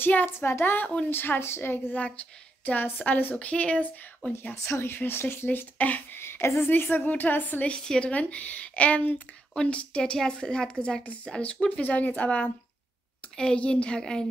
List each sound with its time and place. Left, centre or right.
0.0 s speech: left
0.5 s speech: left
1.1 s a woman's voice: left
2.0 s a woman's voice: left
3.3 s a woman's voice: left
4.3 s a woman's voice: left
4.6 s speech: left
4.9 s speech: left
5.8 s a woman's voice: left
6.1 s a woman's voice: left
6.7 s a woman's voice: left
7.6 s a woman's voice: centre
9.5 s a woman's voice: centre